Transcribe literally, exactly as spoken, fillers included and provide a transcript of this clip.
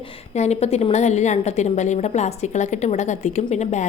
ഞാനിപ്പോൾ തിരുമണ കല്ലിലാണ് കേട്ടോ തിരുമ്പൽ. ഇവിടെ പ്ലാസ്റ്റിക്കുകളൊക്കെ ഇട്ട് ഇവിടെ കത്തിക്കും. പിന്നെ ബാഗ്.